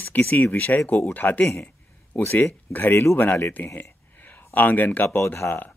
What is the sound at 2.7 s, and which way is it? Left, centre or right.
Speech, left.